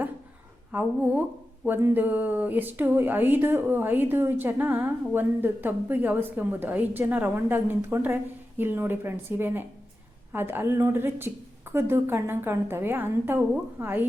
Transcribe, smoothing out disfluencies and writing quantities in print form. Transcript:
ಅವು ಒಂದು ಎಷ್ಟು ಐದು ಐದು ಜನ ಒಂದು ತಬ್ಬಿಗೆ ಅವಸ್ಕೊಂಬೋದು. ಐದು ಜನ ರೌಂಡಾಗಿ ನಿಂತ್ಕೊಂಡ್ರೆ ಇಲ್ಲಿ ನೋಡಿ ಫ್ರೆಂಡ್ಸ್, ಇವೇನೆ ಅದು. ಅಲ್ಲಿ ನೋಡಿದ್ರೆ ಚಿಕ್ಕದು ಕಣ್ಣಂಗೆ ಕಾಣ್ತವೆ ಅಂಥವು.